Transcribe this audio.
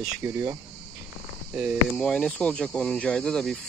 İş görüyor. Muayenesi olacak 10. ayda da bir.